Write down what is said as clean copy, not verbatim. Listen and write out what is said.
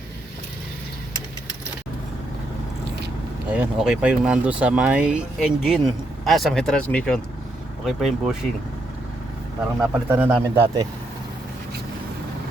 Ayun, okay pa yung nando sa may engine. Ah, sa may transmission. Okay pa yung bushing. Parang napalitan na namin dati.